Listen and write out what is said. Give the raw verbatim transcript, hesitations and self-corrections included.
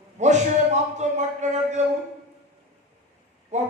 మోషే మామతో మాట్లాడాడు దేవుడు. వాడు.